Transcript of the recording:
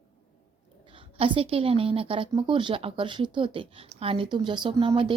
असे केल्याने नकारात्मक ऊर्जा आकर्षित होते आणि तुमच्या स्वप्नामध्ये.